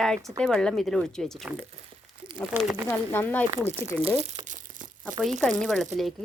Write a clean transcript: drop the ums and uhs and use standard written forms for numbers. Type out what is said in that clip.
ഒരാഴ്ചത്തെ വെള്ളം ഇതിൽ ഒഴിച്ച് വെച്ചിട്ടുണ്ട്. അപ്പോൾ ഇത് നന്നായി പുളിച്ചിട്ടുണ്ട്. അപ്പോൾ ഈ കഞ്ഞി വെള്ളത്തിലേക്ക്